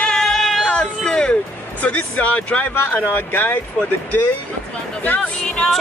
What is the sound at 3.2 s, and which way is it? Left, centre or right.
Speech, left.